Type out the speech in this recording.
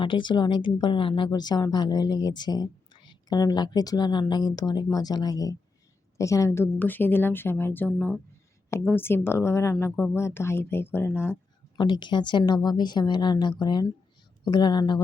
মাটির চুলা অনেকদিন পরে রান্না করছি, আমার ভালোই লেগেছে, কারণ লাকড়ির চুলার রান্না কিন্তু অনেক মজা লাগে। এখানে আমি দুধ বসিয়ে দিলাম সেমাইয়ের জন্য। একদম সিম্পলভাবে রান্না করব, এত হাইফাই করে না। অনেকে আছেন নবাবী সেমাই রান্না করেন, ওগুলো রান্না।